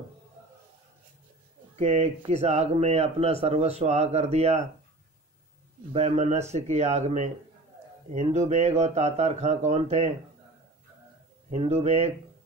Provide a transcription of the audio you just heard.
के किस आग में अपना सर्वस्व स्वाहा कर दिया? वैमनस्य की आग में। हिंदू बेग और तातार खां कौन थे? हिंदू बेग।